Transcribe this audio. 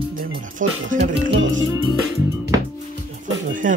Tenemos la foto de Henry Kloss. La foto de